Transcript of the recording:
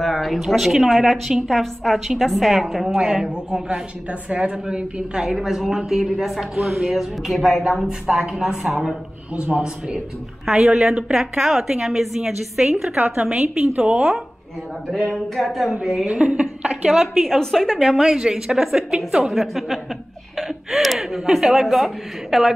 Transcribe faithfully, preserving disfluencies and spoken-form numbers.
Acho que não era a tinta, a tinta certa. Não, não era. É. Eu vou comprar a tinta certa pra mim pintar ele, mas vou manter ele dessa cor mesmo, porque vai dar um destaque na sala com os móveis pretos. Aí, olhando pra cá, ó, tem a mesinha de centro, que ela também pintou. Era branca também. Aquela, o sonho da minha mãe, gente, era ser pintora. Pintora. Ela, go... ela